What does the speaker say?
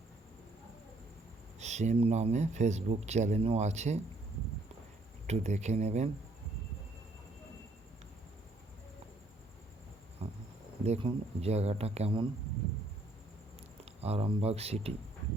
Same নামে Facebook চ্যানেলও আছে, একটু দেখে নেবেন। দেখুন জায়গাটা কেমন, আরামবাগ সিটি।